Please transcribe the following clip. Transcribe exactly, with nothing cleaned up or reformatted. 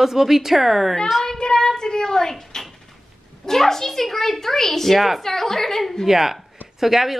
Will be turned. Now I'm gonna have to do like, yeah, she's in grade three. She Yeah. can start learning. Yeah. So Gabby